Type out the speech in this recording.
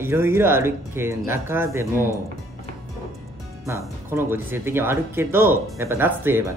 いろいろあるけん中でも、まあこのご時世的にはあるけど、やっぱ夏といえば。